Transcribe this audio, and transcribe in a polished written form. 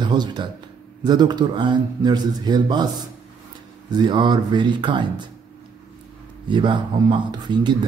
The hospital. The doctor and nurses help us. They are very kind. يبقى هم عاطفيين جدا.